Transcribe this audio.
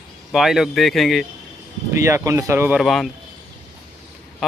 भाई लोग देखेंगे प्रिया कुंड सरोवर बांध।